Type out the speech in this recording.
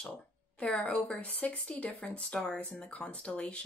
There are over 60 different stars in the constellation.